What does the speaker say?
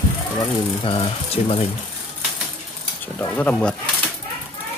Các bác nhìn trên màn hình, chuyển động rất là mượt.